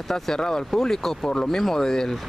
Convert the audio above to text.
Está cerrado al público por lo mismo del